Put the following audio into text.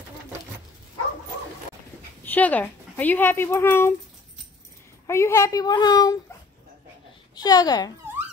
Sugar, are you happy we're home? Are you happy we're home? Sugar.